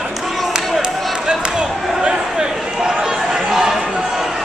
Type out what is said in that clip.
Let's go. Right away.